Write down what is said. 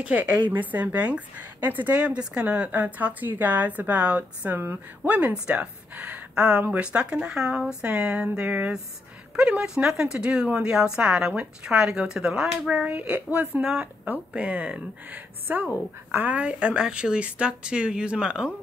AKA Miss Embanks, and today I'm just gonna talk to you guys about some women stuff. We're stuck in the house and there's pretty much nothing to do on the outside. I went to try to go to the library. It was not open. So I am actually stuck to using my own